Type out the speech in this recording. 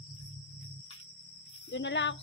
Doon na lang ako.